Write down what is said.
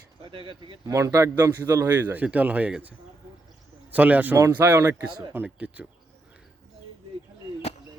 মনটা একদম শীতল হয়ে যায়। শীতল হয়ে গেছে। চলে আসুন। মন চায় অনেক কিছু। অনেক কিছু।